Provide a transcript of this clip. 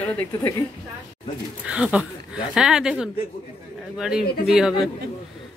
চলো দেখতে থাকি। হ্যাঁ দেখুন, একবারই বিয়ে হবে।